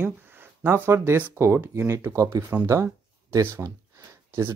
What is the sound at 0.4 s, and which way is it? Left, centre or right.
Speech, right.